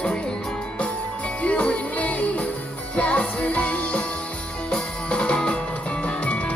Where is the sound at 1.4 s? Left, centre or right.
Left.